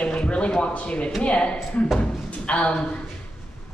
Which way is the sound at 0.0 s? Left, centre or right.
Left.